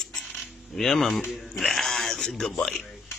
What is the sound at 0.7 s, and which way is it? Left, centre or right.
Speech, centre.